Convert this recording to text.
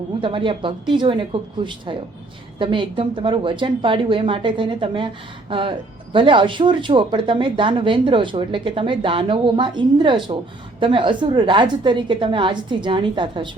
હું તમારી આ ભક્તિ જોઈને ખૂબ ખુશ થયો. તમે એકદમ તમારું વચન પાડ્યું એ માટે થઈને તમે ભલે અસુર છો પણ તમે દાનવેન્દ્ર છો, એટલે કે તમે દાનવોમાં ઇન્દ્ર છો. તમે અસુર રાજ તરીકે તમે આજથી જાણીતા થશો.